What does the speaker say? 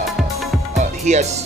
He has.